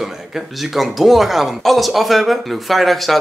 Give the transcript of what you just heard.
Kan werken. Dus ik kan donderdagavond alles af hebben. En ook vrijdag, zaterdag.